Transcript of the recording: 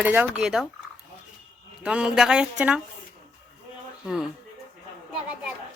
যাও, গিয়ে দাও। তোমার মুখ দেখা যাচ্ছে না। হুম। দেখা যাচ্ছে।